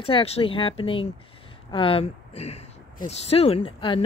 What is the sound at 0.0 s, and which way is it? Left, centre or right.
Speech, left.